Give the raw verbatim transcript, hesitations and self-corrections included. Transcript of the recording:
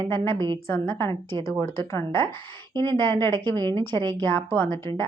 തന്നെ ബീഡ്സ് ഒന്ന് കണക്ട് ചെയ്ത് കൊടുത്തിട്ടുണ്ട്. ഇനി ഇതിന്റെ ഇടയ്ക്ക് വീണ്ടും ചെറിയ ഗ്യാപ്പ് വന്നിട്ടുണ്ട്.